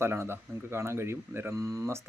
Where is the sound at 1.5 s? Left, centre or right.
Right.